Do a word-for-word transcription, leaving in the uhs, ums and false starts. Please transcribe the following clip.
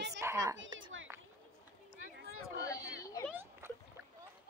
Is packed.